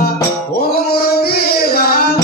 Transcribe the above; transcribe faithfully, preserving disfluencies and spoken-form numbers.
Om Guru Veera.